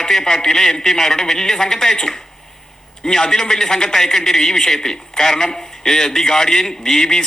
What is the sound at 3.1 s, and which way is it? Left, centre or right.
A man's voice, left.